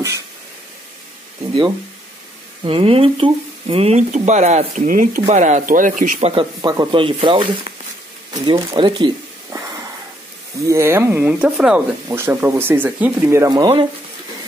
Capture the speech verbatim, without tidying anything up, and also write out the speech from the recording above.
Entendeu? Muito, muito barato, muito barato. Olha aqui os pacotões de fralda, entendeu? Olha aqui. E é muita fralda. Mostrando pra vocês aqui em primeira mão, né?